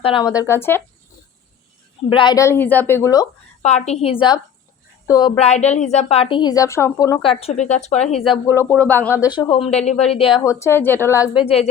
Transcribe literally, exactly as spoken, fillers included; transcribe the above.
আপনারা আমাদের কাছে ব্রাইডাল হিজাব, এগুলো পার্টি হিজাব। তো ব্রাইডাল হিজাব, পার্টি হিজাব, সম্পূর্ণ কারচুপি কাজ করা হিজাবগুলো পুরো বাংলাদেশে হোম ডেলিভারি দেওয়া হচ্ছে। যেটা লাগবে যে।